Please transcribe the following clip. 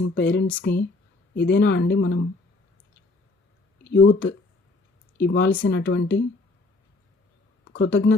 పేరెంట్స్కి ఇదేనా అండి మనం యూత్ ఇవ్వాల్సినటువంటి కృతజ్ఞత?